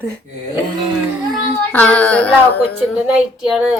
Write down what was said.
കൊച്ചിന്റെ നൈറ്റിയാണ്.